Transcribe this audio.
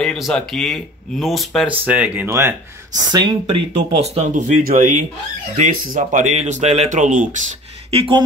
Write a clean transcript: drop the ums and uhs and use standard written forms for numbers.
Aparelhos aqui nos perseguem, não é? Sempre estou postando vídeo aí desses aparelhos da Electrolux. E como